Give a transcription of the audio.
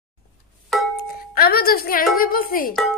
আমার দোষ কি? আমি কই বলছি?